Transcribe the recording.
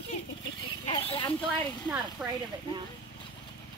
I'm glad he's not afraid of it now.